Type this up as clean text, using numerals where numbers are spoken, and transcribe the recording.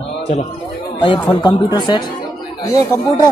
चलो। और ये full computer set? ये कंप्यूटर।